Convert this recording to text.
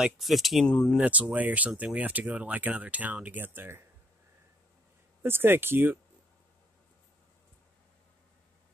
Like 15 minutes away or something. We have to go to like another town to get there. It's kind of cute.